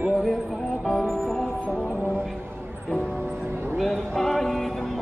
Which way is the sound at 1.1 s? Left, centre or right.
Centre.